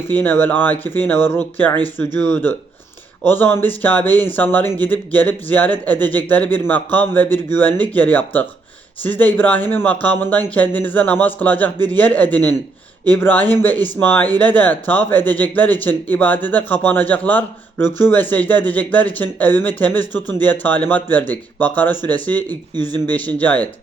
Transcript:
Vel akifine ve rukka'i sucud. O zaman biz Kabe'yi insanların gidip gelip ziyaret edecekleri bir makam ve bir güvenlik yeri yaptık. Siz de İbrahim'in makamından kendinize namaz kılacak bir yer edinin. İbrahim ve İsmail'e de tavaf edecekler için, ibadete kapanacaklar, rükû ve secde edecekler için evimi temiz tutun diye talimat verdik. Bakara suresi 125. ayet.